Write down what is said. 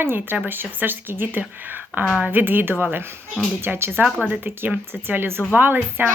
І треба, щоб все ж таки діти відвідували дитячі заклади такі, соціалізувалися.